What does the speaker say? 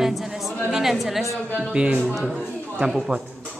Bineînțeles, bineînțeles. Bine, te-am pupat.